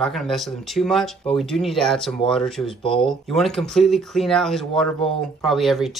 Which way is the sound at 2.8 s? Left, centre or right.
Centre.